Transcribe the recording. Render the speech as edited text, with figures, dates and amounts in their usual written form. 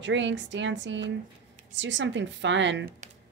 Drinks, dancing. Let's do something fun.